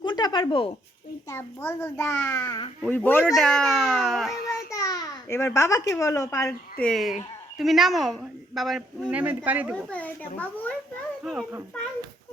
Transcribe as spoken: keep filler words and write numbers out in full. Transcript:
কোনটা পারবো? ওইটা বড়দা। ওই বড়টা। ওই বড়দা। এবার বাবাকে বলো পারতে। তুমি নামো, বাবা নেমে পারিয়ে দেবো। বাবা, ওই। হ্যাঁ।